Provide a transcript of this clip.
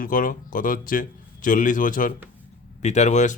করো, কত হচ্ছে? 40 বছর। পিতার বয়স।